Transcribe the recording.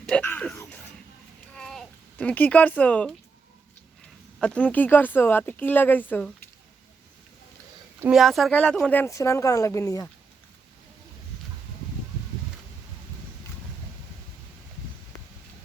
তুমি কি করছো? আর তুমি কি করছো? হাতে কি লাগাইছো? তুমি আচার খাইলা, তোমাদের স্নান করা লাগবে নিয়া।